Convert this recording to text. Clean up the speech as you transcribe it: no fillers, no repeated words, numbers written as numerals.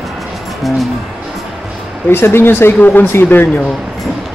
Ayan. So, isa din yun sa i-consider nyo.